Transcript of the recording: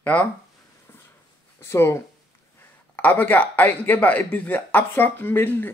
Ja. So. Aber eigentlich mal ein bisschen abschaffen will.